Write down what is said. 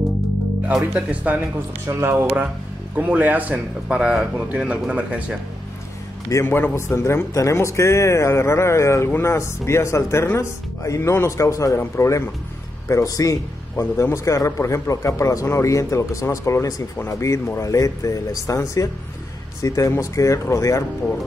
Ahorita que están en construcción la obra, ¿cómo le hacen para cuando tienen alguna emergencia? Bien, bueno, pues tenemos que agarrar algunas vías alternas. Ahí no nos causa gran problema, pero sí, cuando tenemos que agarrar, por ejemplo, acá para la zona oriente, lo que son las colonias Infonavit, Moralete, La Estancia, sí tenemos que rodear por